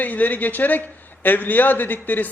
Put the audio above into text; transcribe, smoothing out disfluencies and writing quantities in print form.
İleri geçerek evliya dedikleri.